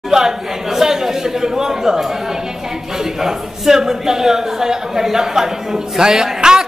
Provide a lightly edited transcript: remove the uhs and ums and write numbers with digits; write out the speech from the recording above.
Saya sekeluarga. Sementara saya akan dapat. Saya.